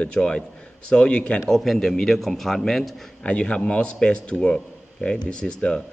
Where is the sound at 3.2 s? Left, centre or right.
Left.